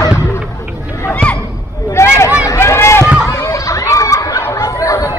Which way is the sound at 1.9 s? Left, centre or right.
Left.